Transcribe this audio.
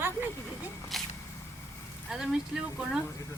এত মিষ্টি লেবু কোনো।